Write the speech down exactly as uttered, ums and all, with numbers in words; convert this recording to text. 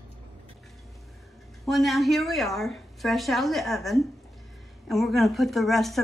Well, now here we are, fresh out of the oven, and we're gonna put the rest of